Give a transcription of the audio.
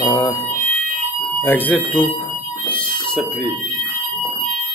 Exit to street.